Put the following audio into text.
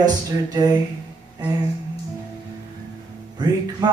Yesterday and break my.